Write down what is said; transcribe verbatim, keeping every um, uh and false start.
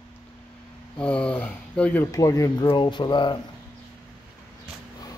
Uh, gotta get a plug-in drill for that.